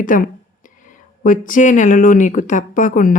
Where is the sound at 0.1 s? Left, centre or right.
Left.